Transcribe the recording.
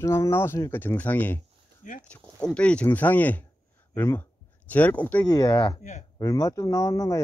좀 나왔습니까, 정상이? 예? 꼭대기 정상이 얼마, 제일 꼭대기에 예. 얼마쯤 나왔는가?